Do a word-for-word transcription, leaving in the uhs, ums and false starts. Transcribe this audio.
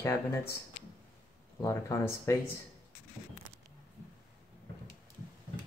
Cabinets, a lot of counter space.